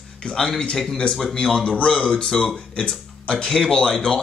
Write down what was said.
Because I'm gonna be taking this with me on the road, so it's a cable I don't